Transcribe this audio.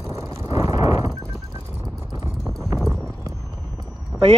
But